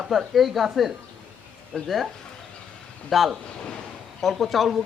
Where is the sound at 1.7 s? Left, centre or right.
Left.